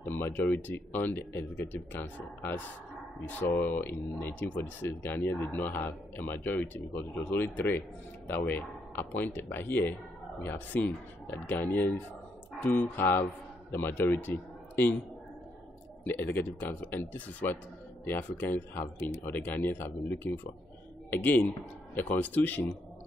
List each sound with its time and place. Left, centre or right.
0.0 s a man's voice: left
16.0 s speech: left